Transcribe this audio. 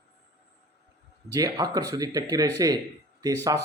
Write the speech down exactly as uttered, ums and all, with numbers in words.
જે આખર સુધી ટકી રહેશે તે.